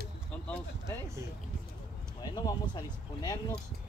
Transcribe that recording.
¿Son todos ustedes? Sí. Bueno, vamos a disponernos.